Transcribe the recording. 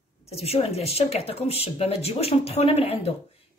تتمشيو عند العشاب كيعطيكم الشبه، ما تجيبوش المطحونه من عنده.